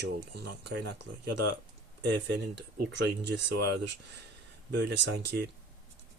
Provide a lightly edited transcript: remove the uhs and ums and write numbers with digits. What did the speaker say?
Olduğundan kaynaklı ya da EF'nin de ultra incesi vardır. Böyle sanki.